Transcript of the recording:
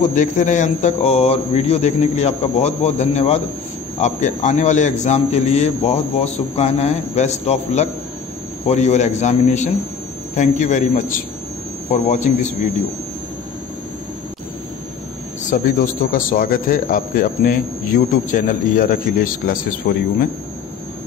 को देखते रहे अंत तक और वीडियो देखने के लिए आपका बहुत बहुत धन्यवाद। आपके आने वाले एग्ज़ाम के लिए बहुत बहुत शुभकामनाएं। Best of luck for your examination. Thank you very much for watching this video. सभी दोस्तों का स्वागत है आपके अपने YouTube channel ER Akhilesh classes for you में।